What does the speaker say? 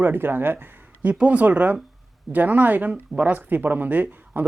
அடிக்கிறாங்க. இப்போவும் சொல்கிறேன், ஜனநாயகன் பராசக்தி படம் வந்து அந்த